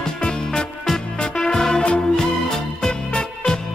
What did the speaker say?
(no speech)